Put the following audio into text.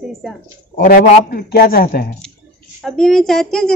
और अब आप क्या चाहते हैं? अभी मैं चाहती हूँ।